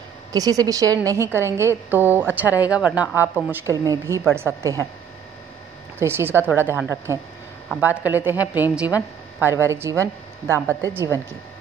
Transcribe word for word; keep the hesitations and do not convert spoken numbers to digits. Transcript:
किसी से भी शेयर नहीं करेंगे तो अच्छा रहेगा, वरना आप मुश्किल में भी पड़ सकते हैं। तो इस चीज़ का थोड़ा ध्यान रखें। अब बात कर लेते हैं प्रेम जीवन, पारिवारिक जीवन, दाम्पत्य जीवन की।